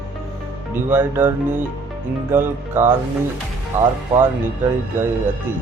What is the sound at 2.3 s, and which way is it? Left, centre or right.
Speech, centre.